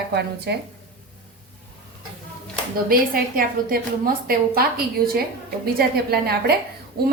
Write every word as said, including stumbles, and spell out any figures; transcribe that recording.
રાખવાનું છે. તો બે સાઈડથી આપણું થેપલું મસ્ત એવું પાકી ગયું છે. તો બીજા થેપલાને આપણે.